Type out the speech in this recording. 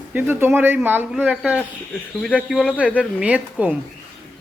কিন্তু তোমার এই মালগুলোর একটা সুবিধা কি বলো তো, এদের মেদ কম।